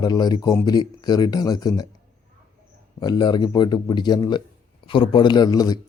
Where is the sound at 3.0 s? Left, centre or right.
Centre.